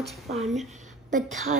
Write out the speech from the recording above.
Fun because.